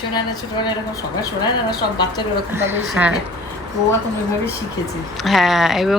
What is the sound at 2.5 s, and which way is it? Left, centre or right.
Speech, centre.